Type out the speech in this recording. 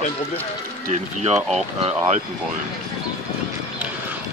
Den wir auch erhalten wollen.